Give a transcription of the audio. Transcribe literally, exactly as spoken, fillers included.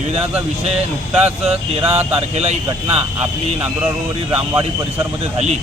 निवेदनाचा विषय, नुकताच तेरा तारखेला ही घटना आपली नांदुरा रोडवरील रामवाडी परिसरमध्ये झाली.